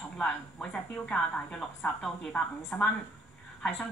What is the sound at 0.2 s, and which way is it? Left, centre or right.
A woman's voice, centre.